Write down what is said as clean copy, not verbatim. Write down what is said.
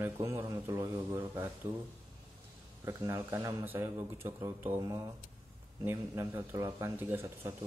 Assalamualaikum warahmatullahi wabarakatuh. Perkenalkan, nama saya Bagus Cokro Utomo, NIM 6183114.